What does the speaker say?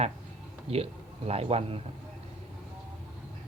เยอะหลายวันนะครับ